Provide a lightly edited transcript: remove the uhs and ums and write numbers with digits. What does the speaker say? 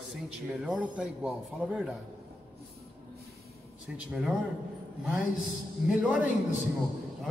Sente melhor ou tá igual? Fala a verdade. Sente melhor? Mas melhor ainda, Senhor.